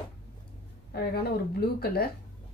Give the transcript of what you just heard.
அழகான ஒரு blue colour.